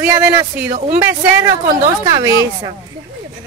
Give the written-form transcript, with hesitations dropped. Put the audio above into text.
Día de nacido, un becerro con dos cabezas.